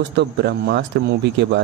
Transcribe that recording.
दोस्तों ब्रह्मास्त्र मूवी के बाद।